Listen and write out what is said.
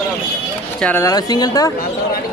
4000। আর সিঙ্গেলটা?